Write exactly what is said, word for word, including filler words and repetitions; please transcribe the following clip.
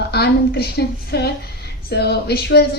Anand Krishnan sir. So visuals.